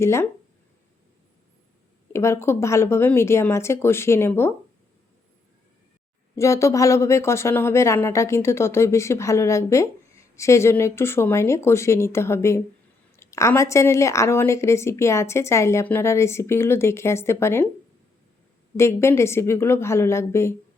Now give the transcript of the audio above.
দিলাম। এবার খুব ভালোভাবে মিডিয়াম আঁচে কষিয়ে নেব। যত ভালোভাবে কষানো হবে রান্নাটা কিন্তু ততই বেশি ভালো লাগবে, সেই জন্য একটু সময় নিয়ে কষিয়ে নিতে হবে। আমার চ্যানেলে আরও অনেক রেসিপি আছে, চাইলে আপনারা রেসিপিগুলো দেখে আসতে পারেন, দেখবেন রেসিপিগুলো ভালো লাগবে।